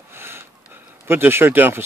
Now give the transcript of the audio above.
Put this shirt down for.